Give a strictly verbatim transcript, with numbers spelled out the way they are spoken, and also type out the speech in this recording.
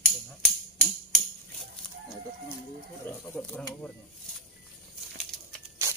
Nah, itu kurang luhur. Kurang luhurnya.